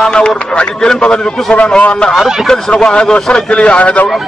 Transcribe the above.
Wacyigelin badan idinku samayn oo aan arrintu kadis nagu ahayd oo shalay keliya ahayd.